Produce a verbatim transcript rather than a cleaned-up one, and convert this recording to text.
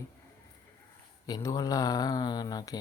ఎందువల్ల నాకు.